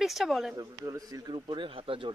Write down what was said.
ফেব্রিক্সটা বলেন। ফেব্রিক হলো সিল্কের উপরে হাতা।